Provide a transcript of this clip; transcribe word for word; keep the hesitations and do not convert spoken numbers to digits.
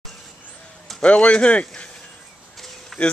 Well, what do you think? Is